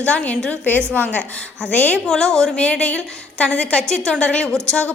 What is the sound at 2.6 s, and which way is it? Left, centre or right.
A woman's voice, left.